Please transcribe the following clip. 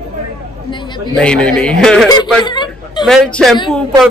नहीं नहीं नहीं, बस मैं शैम्पू।